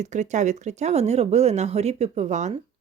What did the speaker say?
Відкриття вони робили на горі Піп Іван.